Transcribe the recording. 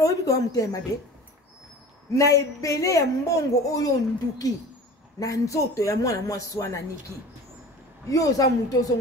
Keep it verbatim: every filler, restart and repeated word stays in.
Oyebi koya motema mabe na ebele ya mbongo oyo nduki na nzoto ya mwana mwasi wana Niki. Yo oza moto.